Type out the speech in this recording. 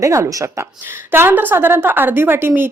घालू शकता. त्यानंतर साधारणतः अर्धी वाटी मी